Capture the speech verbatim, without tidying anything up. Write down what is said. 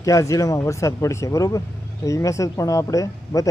કયા જિલ્લામાં વરસાદ પડશે, બરાબર? તો એ મેસેજ પણ આપણે બતાવી.